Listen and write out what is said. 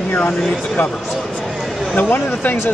Here underneath the covers. Now, one of the things that